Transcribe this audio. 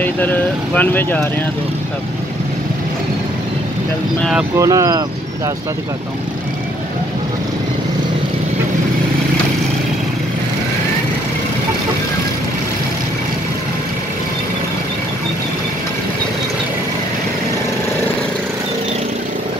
इधर one way जा रहे हैं दोस्त सब। चल मैं आपको ना रास्ता दिखाता हूँ।